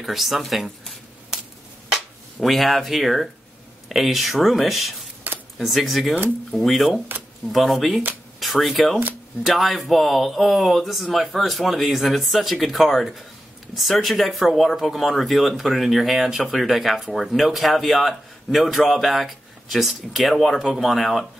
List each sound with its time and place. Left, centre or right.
0.0 s speech: centre
2.4 s speech: centre
5.3 s a sound: right
5.6 s speech: centre